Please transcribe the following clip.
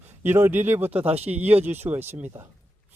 1월 1일부터 다시 이어질 수가 있습니다.